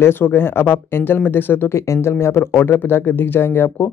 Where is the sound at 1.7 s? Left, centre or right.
Left.